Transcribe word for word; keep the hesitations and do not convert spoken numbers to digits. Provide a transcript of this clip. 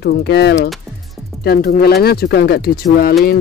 Dongkel, dan dongkelannya juga nggak dijualin.